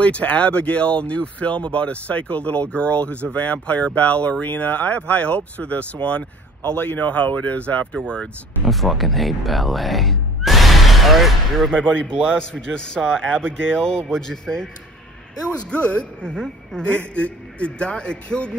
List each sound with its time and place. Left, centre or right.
0.0 s speech: left
6.8 s speech: left
8.6 s speech: centre
11.7 s a man's voice: left
15.4 s a man's voice: left
16.8 s a man's voice: left